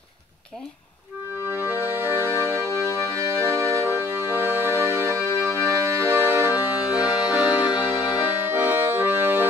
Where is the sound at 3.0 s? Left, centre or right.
Right.